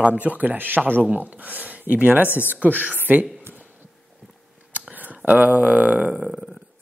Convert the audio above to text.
Et à mesure que la charge augmente. Et bien là, c'est ce que je fais.